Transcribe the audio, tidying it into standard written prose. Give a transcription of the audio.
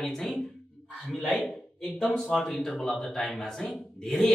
चाहिँ हामीलाई एकदम short interval of the टाइममा चाहिँ धेरै।